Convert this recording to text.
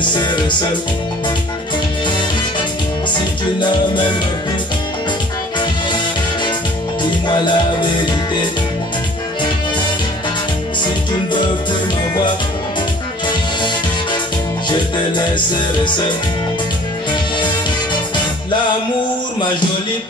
Serai seul. Si tu ne m'aimes plus, dis-moi la vérité. Si tu ne veux plus me voir, je te laisserai seul. L'amour, ma jolie.